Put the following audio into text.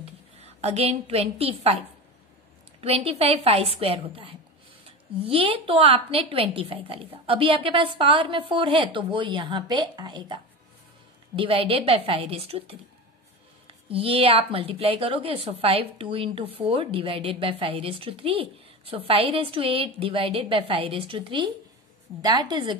Again 25, 25 5 square होता है। ये तो आपने 25 का लिखा, अभी आपके पास पावर में 4 है तो वो यहां पे आएगा, divided by 5 raise to 3। ये आप मल्टीप्लाई करोगे, so 5 2 into 4 divided by 5 raise to 3, so 5 raise to 8 divided by 5 raise to 3, that is.